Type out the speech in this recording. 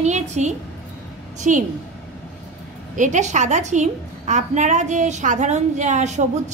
নিয়েছি ছিম, এটা সাদা ছিম। আপনারা যে সাধারণ সবুজ